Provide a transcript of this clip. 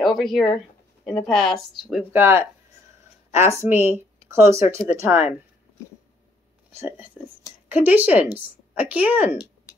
Over here in the past, we've got ask me closer to the time. Conditions, again.